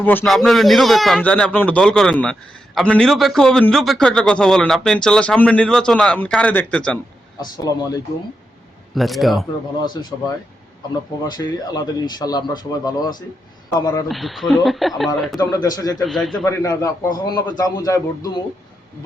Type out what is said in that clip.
প্রশ্ন, আপনি হলেন নিরপেক্ষ, আমি জানি আপনি কোনো দল করেন না, আপনি নিরপেক্ষভাবে নিরপেক্ষ একটা কথা বলেন। আপনি ইনশাল্লাহ সামনে নির্বাচন আপনি কারে দেখতে চান? আসসালামু আলাইকুম। Let's go. আপনারা ভালো আছেন সবাই? আমরা প্রবাসী আলাদা ইনশাল্লাহ আমরা সবাই ভালো আছি। আমার আরো দুঃখ হলো, আমার এখন আমরা দেশে যাইতে পারি না, কখন আবার যাবো, যাই ভোট দেবো।